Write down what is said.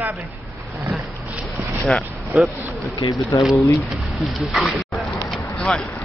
Yeah. Oops. Okay, but I will leave this one. Давай.